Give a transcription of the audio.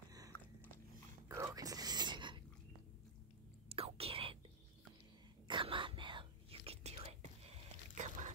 Go get it. Go get it. Come on now. You can do it. Come on.